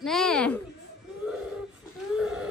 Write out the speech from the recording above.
Nè.